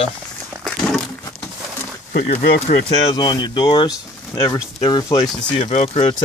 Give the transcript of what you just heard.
Put your Velcro tabs on your doors. Every place you see a Velcro